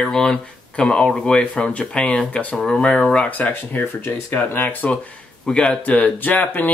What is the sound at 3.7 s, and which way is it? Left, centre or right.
Speech, left.